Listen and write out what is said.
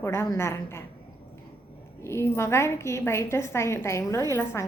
కూడా ఉన్నారంట. ఈ మగాయనకి బయట టైంలో ఇలా.